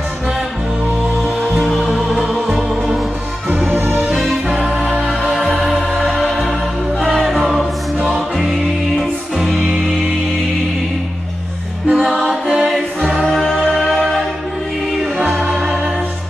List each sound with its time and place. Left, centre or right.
1.5 s music: centre
3.4 s music: right
7.3 s choir: centre
11.9 s music: centre
13.0 s choir: right
13.4 s music: centre